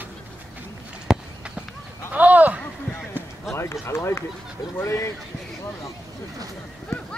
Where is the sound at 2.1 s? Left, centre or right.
Right.